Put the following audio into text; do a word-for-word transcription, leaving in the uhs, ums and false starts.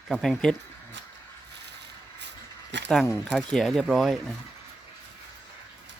กำแพงเพชร ติดตั้งคาเขียเรียบร้อยนะ